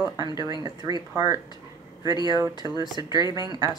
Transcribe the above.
I'm doing a three-part video to lucid dreaming.